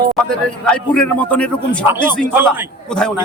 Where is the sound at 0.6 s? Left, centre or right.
Centre.